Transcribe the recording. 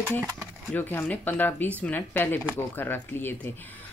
थे, जो कि हमने 15-20 मिनट पहले भिगो कर रख लिए थे।